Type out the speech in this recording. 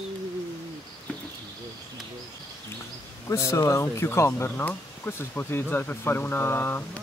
Questo è un cucumber, no? Questo si può utilizzare per fare una.